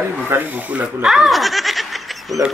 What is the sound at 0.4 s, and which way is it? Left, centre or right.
Speech, right.